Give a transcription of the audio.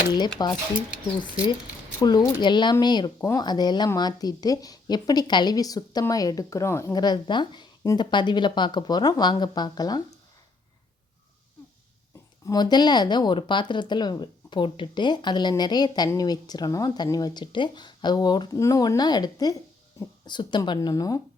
பாசி, தூசு, புழு எல்லாமே இருக்கும். அதையெல்லாம் மாற்றிட்டு எப்படி கழுவி சுத்தமாக எடுக்கிறோங்கிறது தான் இந்த பதிவில் பார்க்க போகிறோம். வாங்க பார்க்கலாம். முதல்ல அதை ஒரு பாத்திரத்தில் போட்டுட்டு அதில் நிறைய தண்ணி வச்சிடணும். தண்ணி வச்சுட்டு அது ஒன்று ஒன்றா எடுத்து சுத்தம் பண்ணணும்.